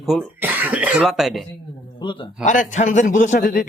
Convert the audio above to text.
ফুলাতা এটা। আরে ছানদিন বুঝোস না তুই।